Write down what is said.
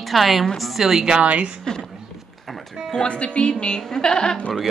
Time, silly guys. I might take a cookie. Who wants to feed me? What do we got?